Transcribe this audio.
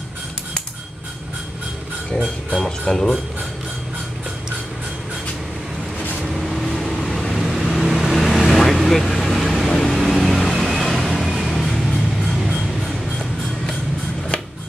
Oke, kita masukkan dulu.